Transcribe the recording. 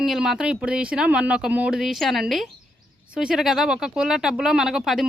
మాత్రం ఇప్పుడు తీసిన, మొన్న ఒక 3 తీసానండి. చూసారు కదా, ఒక కూలర్ టబ్బులో మనకు 10.